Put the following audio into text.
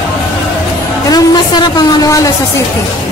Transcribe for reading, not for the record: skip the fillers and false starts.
Pero masarap ang halo-halo sa city.